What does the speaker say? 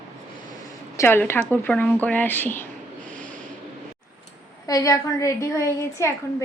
চলো ঠাকুর প্রণাম করে আসি। এই যে এখন রেডি হয়ে গেছি, এখন।